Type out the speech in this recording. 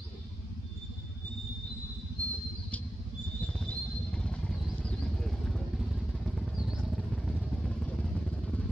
(no speech)